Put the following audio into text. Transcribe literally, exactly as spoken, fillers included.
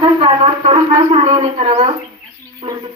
स्वागत करिश्मा शिंदे यांनी करावं. विनंती.